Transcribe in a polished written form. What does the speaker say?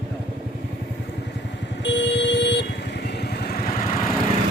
No.